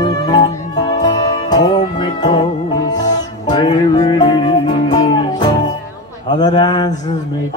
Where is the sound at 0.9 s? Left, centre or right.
Centre.